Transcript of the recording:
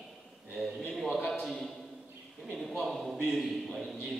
Mimi wakati mimi nilikuwa mhubiri wa Injili.